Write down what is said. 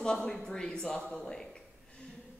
Lovely breeze off the lake.